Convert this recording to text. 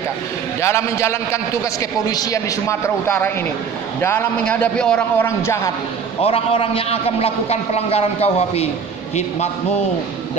Dalam menjalankan tugas kepolisian di Sumatera Utara ini, dalam menghadapi orang-orang jahat, orang-orang yang akan melakukan pelanggaran KUHP, hikmat-Mu.